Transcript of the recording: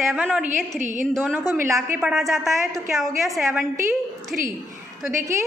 7 और ये 3, इन दोनों को मिला के पढ़ा जाता है, तो क्या हो गया 73। तो देखिए।